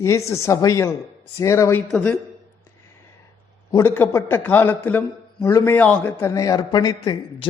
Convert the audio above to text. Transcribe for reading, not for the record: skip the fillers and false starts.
இயேசு சபையில் சேர வைத்தது. ஒடுக்கப்பட்ட காலத்திலும் முழுமையாக தன்னை அர்ப்பணித்து.